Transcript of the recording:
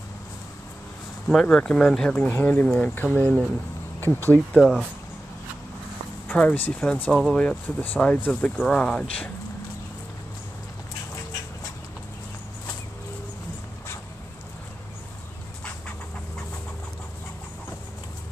Might recommend having a handyman come in and complete the privacy fence all the way up to the sides of the garage.